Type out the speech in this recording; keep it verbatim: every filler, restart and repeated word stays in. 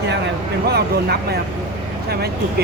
ยังไงเป็นเพราะเราโดนนับไหมครับใช่ไหมจุดเปลี่ยน